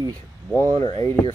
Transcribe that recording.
81 or 80 or